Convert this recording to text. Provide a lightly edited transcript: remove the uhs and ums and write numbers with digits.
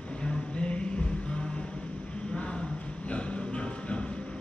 No, don't jump, no.